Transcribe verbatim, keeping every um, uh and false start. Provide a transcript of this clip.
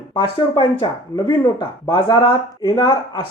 पाचशे रुपयांच्या नवीन नोटा बाजारात येणार.